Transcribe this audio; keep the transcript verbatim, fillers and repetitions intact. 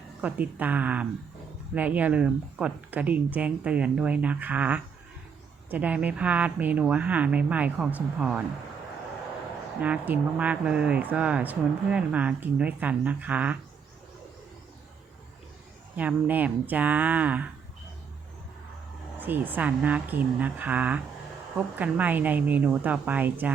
กดติดตาม และอย่าลืมกดกระดิ่งแจ้งเตือนด้วยนะคะ จะได้ไม่พลาดเมนูอาหารใหม่ๆของสมพร น่ากินมากๆเลย ก็ชวนเพื่อนมากินด้วยกันนะคะ ยำแหนมจ้า สีสันน่ากินนะคะ พบกันใหม่ในเมนูต่อไปจ้า